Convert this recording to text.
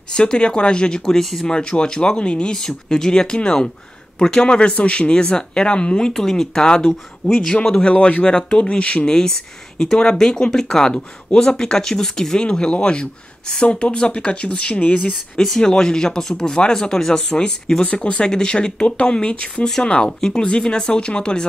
Se eu teria coragem de adquirir esse smartwatch logo no início, eu diria que não. Porque é uma versão chinesa, era muito limitado, o idioma do relógio era todo em chinês, então era bem complicado. Os aplicativos que vêm no relógio são todos aplicativos chineses. Esse relógio ele já passou por várias atualizações e você consegue deixar ele totalmente funcional. Inclusive nessa última atualização